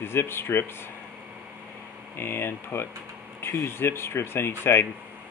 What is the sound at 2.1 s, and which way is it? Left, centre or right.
Speech, left.